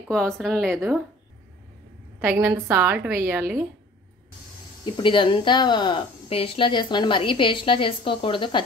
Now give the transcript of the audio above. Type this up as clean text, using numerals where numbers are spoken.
ఎక్కువ అవసరం లేదు. తగినంత సాల్ట్ వేయాలి. ఇప్పుడు ఇదంతా పేస్ట్లా చేసుకోవాలి. మరీ పేస్ట్లా చేసుకోకూడదు.